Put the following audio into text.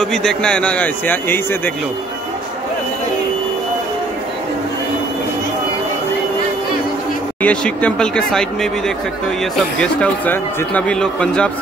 भी देखना है ना गाइस, यही से देख लो। ये सिख टेम्पल के साइड में भी देख सकते हो, ये सब गेस्ट हाउस है। जितना भी लोग पंजाब।